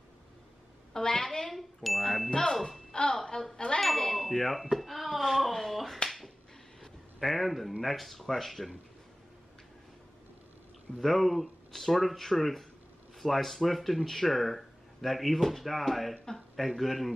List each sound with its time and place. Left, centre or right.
0.9 s a woman's voice: left
1.5 s chime: centre
2.9 s music: left
3.5 s ding: left
3.8 s a sound: centre
6.0 s finger snapping: centre
6.8 s a sound: centre
7.8 s speech: centre
11.0 s speech: centre